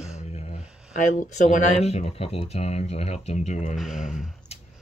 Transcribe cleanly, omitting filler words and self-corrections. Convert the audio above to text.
Oh, yeah. So when I watched him a couple of times. I helped him do a.